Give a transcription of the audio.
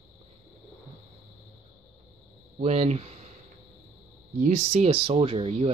When you see a soldier, a U.S.